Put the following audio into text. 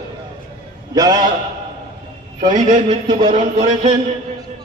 যারা শহীদের মৃত্যুবরণ করেছেন।